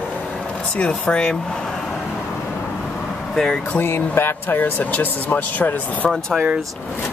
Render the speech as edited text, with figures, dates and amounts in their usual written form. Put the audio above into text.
See the frame? Very clean. Back tires have just as much tread as the front tires.